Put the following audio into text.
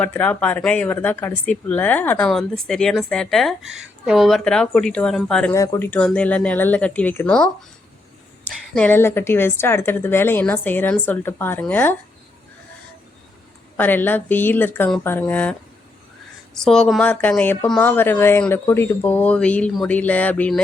ஒவ்வொருத்தராக பாருங்கள். இவர் தான் கடைசி பிள்ளை. ஆனால் வந்து சரியான சேட்டை. ஒவ்வொருத்தராக கூட்டிகிட்டு வரேன் பாருங்கள். கூட்டிகிட்டு வந்து எல்லாம் நிழல்ல கட்டி வைக்கணும். நிழல்ல கட்டி வச்சுட்டு அடுத்தடுத்த வேலை என்ன செய்கிறேன்னு சொல்லிட்டு பாருங்கள். பாரு, எல்லாம் வெயிலில் இருக்காங்க பாருங்கள். சோகமாக இருக்காங்க. எப்போம்மா வருவ, எங்களை கூட்டிகிட்டு போ, வெயில் முடியல அப்படின்னு.